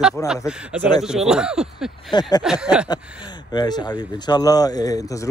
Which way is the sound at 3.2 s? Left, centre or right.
Centre.